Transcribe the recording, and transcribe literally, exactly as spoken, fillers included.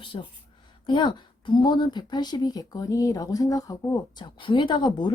없어. 그냥 분모는 백팔십이겠거니 라고 생각하고, 자, 구에다가 뭐를